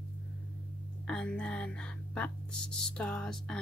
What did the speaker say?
And then bats, stars.